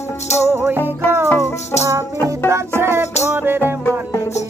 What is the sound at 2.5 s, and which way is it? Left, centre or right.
Music, right.